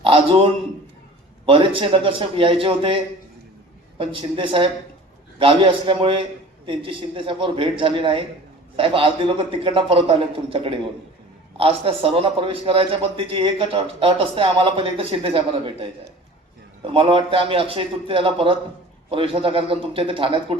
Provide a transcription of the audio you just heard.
अजून बरेचसे नगरसेवक यायचे होते, पण शिंदे साहेब गावी असल्यामुळे त्यांची शिंदे साहेबांवर भेट झाली नाही. साहेब, अर्धे लोक तिकडनं परत आले तुमच्याकडे येऊन. आज त्या सर्वांना प्रवेश करायचा, पण तिची एकच अट असते, आम्हाला पण एकदा शिंदे साहेबांना भेटायचं आहे. तर मला वाटतं आम्ही अक्षय तृतीयाला परत प्रवेशाचा कार्यक्रम तुमच्या इथे ठाण्यात कुठे.